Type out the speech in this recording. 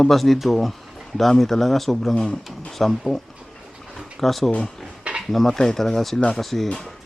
Lumabas dito, dami talaga, sobrang 10. Kaso namatay talaga sila kasi.